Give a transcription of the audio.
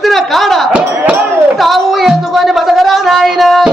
కాడ సాగు వేసుకొని బతకరా నాయన.